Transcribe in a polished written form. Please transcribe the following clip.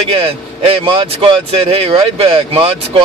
Again, hey, Mod Squad said, hey, right back. Mod Squad.